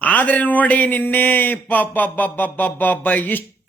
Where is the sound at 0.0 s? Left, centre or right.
Left.